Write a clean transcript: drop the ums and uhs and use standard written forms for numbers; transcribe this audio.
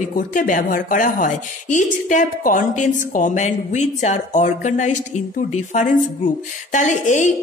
করতে ব্যবহার করা হয়। Each tab contains command which are organized into different group. তাহলে এই